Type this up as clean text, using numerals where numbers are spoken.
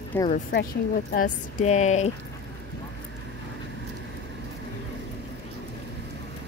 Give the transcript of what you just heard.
They're refreshing with us today.